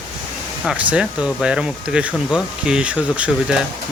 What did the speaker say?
আসছে। তো ভাইয়ের মুখ থেকে শুনবো কি সুযোগ সুবিধা।